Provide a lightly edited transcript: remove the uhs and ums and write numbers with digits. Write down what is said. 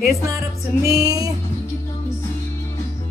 It's not up to me.